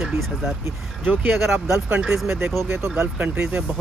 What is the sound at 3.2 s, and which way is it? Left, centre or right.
Speech, right.